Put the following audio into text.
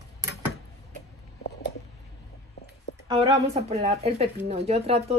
Ahora vamos a pelar el pepino. Yo trato